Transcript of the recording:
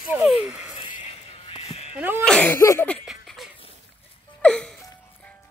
I don't want.